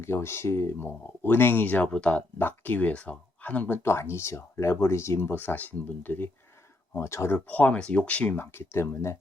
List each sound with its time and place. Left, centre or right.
0.0 s speech: left; by 2.2 s centre
2.4 s speech: left
7.0 s speech: left
7.3 s speech: centre